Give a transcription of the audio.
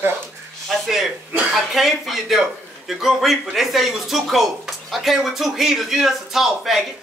I said, I came for you though. The Grim Reaper, they say you was too cold. I came with two heaters, you just a tall faggot.